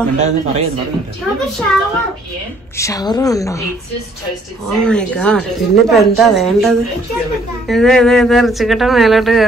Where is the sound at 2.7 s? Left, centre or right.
Centre.